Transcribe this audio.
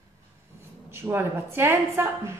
Ci vuole pazienza.